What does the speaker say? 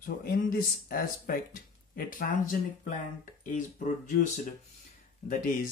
So in this aspect, a transgenic plant is produced, that is